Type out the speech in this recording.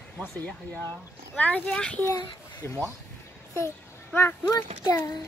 Moi, c'est Yahya. Moi, c'est Yahya. Et moi? C'est Mahmoud.